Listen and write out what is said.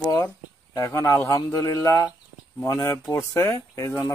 পর এখন আলহামদুলিল্লাহ মনে হয় পড়ছে, এই জন্য।